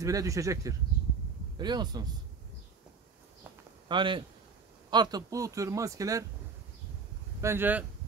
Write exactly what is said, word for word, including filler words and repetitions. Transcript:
Bile düşecektir. Görüyor musunuz? Yani artık bu tür maskeler bence.